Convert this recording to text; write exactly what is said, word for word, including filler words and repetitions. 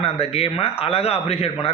அந்த கேமை அழகாக அப்ரிஷியேட் பண்ணார்.